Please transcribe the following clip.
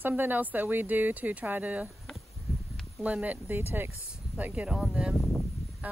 Something else that we do to try to limit the ticks that get on them.